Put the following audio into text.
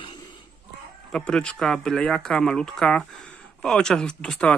Papryczka byle jaka, malutka. Chociaż już dostała.